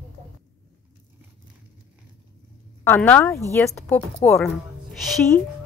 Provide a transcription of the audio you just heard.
Она ест попкорн. She